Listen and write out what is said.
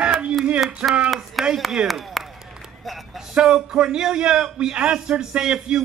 Have you here, Charles. Thank you. So Cornelia, we asked her to say a few